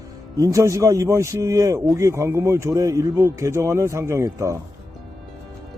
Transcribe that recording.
인천시가 이번 시의회 5기 광고물 조례 일부 개정안을 상정했다.